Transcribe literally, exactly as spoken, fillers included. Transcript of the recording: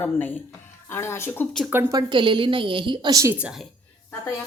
नाही आहे आणि अशी खूप चिकण पण केलेली नाही आहे, ही अशीच आहे. आता या.